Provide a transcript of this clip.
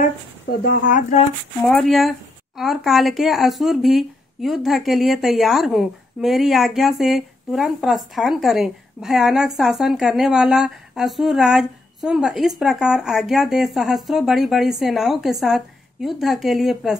तो दौहाद्र, मौर्य और कालकेय असुर भी युद्ध के लिए तैयार हूँ। मेरी आज्ञा से तुरंत प्रस्थान करें। भयानक शासन करने वाला असुर राज शुंभ इस प्रकार आज्ञा दे सहस्त्रों बड़ी बड़ी सेनाओं के साथ युद्ध के लिए।